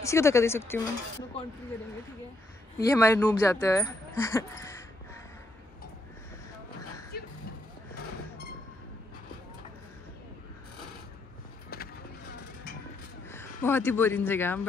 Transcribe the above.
इसी को धक्का दे सकती हूँ मैं। ये हमारे नूब जाते हुए। बहुत ही बोरिंग जगह।